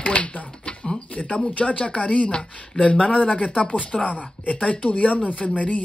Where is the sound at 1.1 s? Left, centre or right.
Left.